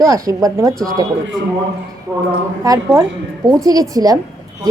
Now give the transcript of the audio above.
আশীর্বাদ নেওয়ার চেষ্টা করেছি। তারপর পৌঁছে গেছিলাম।